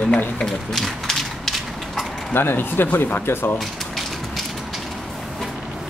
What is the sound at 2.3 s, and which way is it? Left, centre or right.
Speech, left.